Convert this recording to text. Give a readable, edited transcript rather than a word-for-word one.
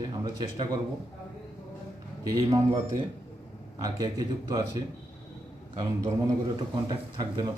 আমরা চেষ্টা করব যে এই মামলাতে আর কে কে যুক্ত আছে, কারণ ধর্মনগরে তো কন্ট্যাক্ট থাকবে না।